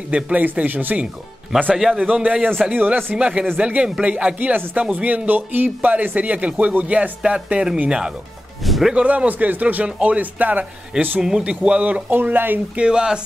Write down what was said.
De PlayStation 5. Más allá de donde hayan salido las imágenes del gameplay, aquí las estamos viendo y parecería que el juego ya está terminado. Recordamos que Destruction AllStars es un multijugador online que va a